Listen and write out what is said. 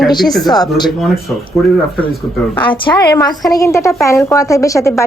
বেশি সফট। অনেক সফট, পরে আফটার ইউজ করতে পারবে। আচ্ছা, এর মাঝখানে কিন্তু একটা প্যানেল করা থাকবে, সাথে।